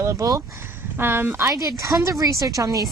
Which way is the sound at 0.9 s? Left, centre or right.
Right.